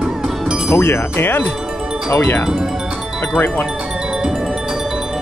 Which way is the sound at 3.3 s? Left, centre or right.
Left.